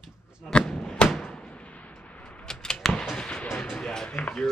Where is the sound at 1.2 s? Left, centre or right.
Left.